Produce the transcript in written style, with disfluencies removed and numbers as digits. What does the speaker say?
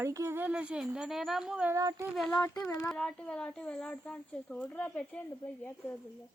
படிக்கிறதே இல்லை டீச்சர். இந்த நேரமும் விளையாட்டு விளையாட்டு விளையாட்டு விளையாட்டு விளையாட்டு தான் டீச்சர். சொல்கிற பேச்சே இந்த பிள்ளை கேட்கறது இல்லை.